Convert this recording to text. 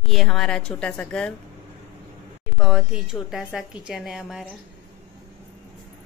ये हमारा छोटा सा घर, ये बहुत ही छोटा सा किचन है हमारा।